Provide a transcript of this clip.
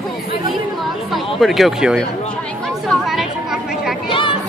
Where'd it go, Kyoya? I'm so glad I took off my jacket.